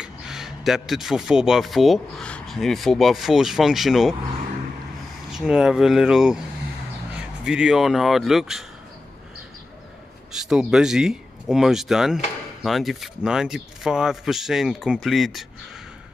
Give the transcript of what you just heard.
Adapted for 4x4. 4x4 is functional. Just gonna have a little video on how it looks. Still busy, almost done. 90, 95% complete.